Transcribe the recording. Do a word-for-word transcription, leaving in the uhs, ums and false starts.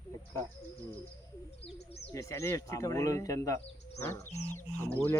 ಲೆಕ್ಕ. ಎಷ್ಟು ಎಲೆ ಎಷ್ಟು? ಆ ಮೂಲ ಚಂದ. ಆ ಮೂಲೆ.